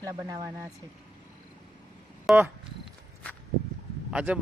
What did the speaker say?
બનાવવાના છે. આજે.